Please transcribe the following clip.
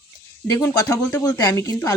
দেখুন, কথা বলতে বলতে আমি কিন্তু